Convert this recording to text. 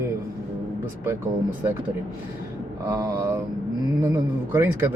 В безпековому секторі. Українська.